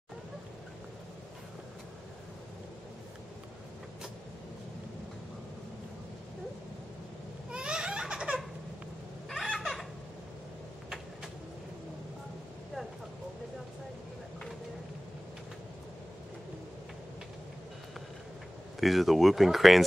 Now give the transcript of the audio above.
These are the whooping cranes.